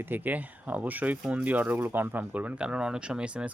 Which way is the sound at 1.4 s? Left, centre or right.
Right.